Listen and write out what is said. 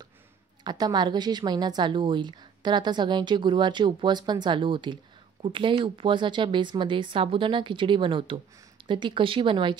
आता मार्गशीर्ष महिना चालू होईल, तर आता सगळ्यांचे गुरुवारचे उपवास पण चालू होतील. कुठल्याही उपवासाच्या बेसमध्ये साबुदाणा खिचडी बनवतो, तर ती कशी बनवायची.